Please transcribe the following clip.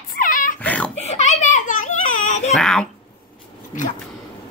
I bet my head. Ow.